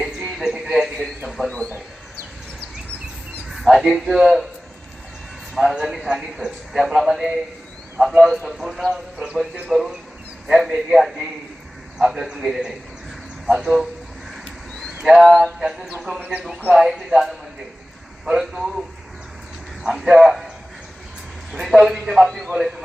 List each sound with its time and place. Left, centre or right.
0.0 s music: centre
1.2 s a sound: centre
3.5 s a man's voice: centre
5.5 s a man's voice: centre
15.0 s a man's voice: centre
19.8 s a man's voice: centre
21.5 s a man's voice: centre